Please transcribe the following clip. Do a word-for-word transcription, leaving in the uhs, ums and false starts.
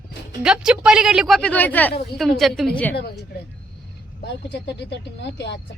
गपचिप पलीकडली copy धुवायचं तुमच्या तुमच्या. इकडं बघ, इकडं. बायकोच्या तटी तटी न ते आजचा.